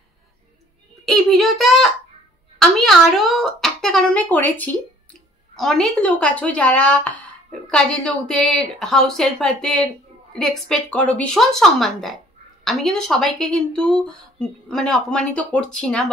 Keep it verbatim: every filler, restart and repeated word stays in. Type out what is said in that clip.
এই ভিডিওটা আমি আরও একটা কারণে করেছি। অনেক লোক আছো যারা কাজের লোকদের, হাউস হেল্পারদের রেসপেক্ট করো, ভীষণ সম্মান দেয়। আমি কিন্তু সবাইকে কিন্তু মানে অপমানিত করছি না।